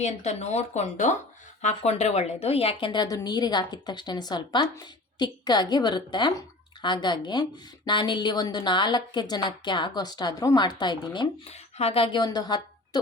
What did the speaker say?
ಅಂತ ನೋಡಿಕೊಂಡು ಹಾಕ್ಕೊಂಡ್ರೆ ಒಳ್ಳೆಯದು. ಯಾಕೆಂದರೆ ಅದು ನೀರಿಗೆ ಹಾಕಿದ ತಕ್ಷಣ ಸ್ವಲ್ಪ ತಿಕ್ಕಾಗಿ ಬರುತ್ತೆ. ಹಾಗಾಗಿ ನಾನಿಲ್ಲಿ ಒಂದು 4 ಜನಕ್ಕೆ ಆಗೋಷ್ಟಾದರೂ ಮಾಡ್ತಾಯಿದ್ದೀನಿ. ಹಾಗಾಗಿ ಒಂದು 10.